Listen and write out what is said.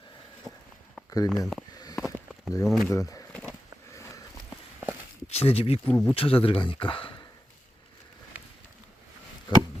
그러면 이제 요놈들은 지네 집 입구를 못 찾아 들어가니까. 그러니까.